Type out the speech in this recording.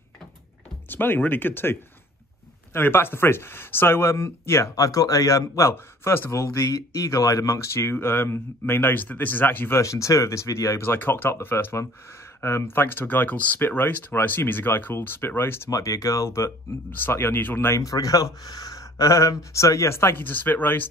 Smelling really good too. Anyway, back to the fridge. So, yeah, I've got a, well, first of all, the eagle-eyed amongst you may notice that this is actually version 2 of this video because I cocked up the first one. Thanks to a guy called Spit Roast, or I assume he's a guy called Spit Roast. Might be a girl, but slightly unusual name for a girl. So yes, thank you to Spit Roast.